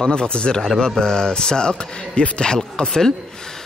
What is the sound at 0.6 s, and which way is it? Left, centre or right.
Speech, centre.